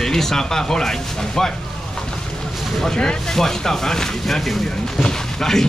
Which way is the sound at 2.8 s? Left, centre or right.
Centre.